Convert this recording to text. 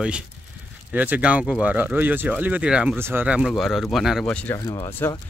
यो चाहिँ गाउँको घरहरू, यो चाहिँ अलिकति राम्रो छ, राम्रो घरहरू बनाएर बसिराख्नु भएको छ।